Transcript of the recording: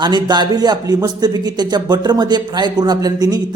आणि दाबेली आपली मस्तपैकी त्याच्या बटरमध्ये फ्राय करून आपल्याला तिने.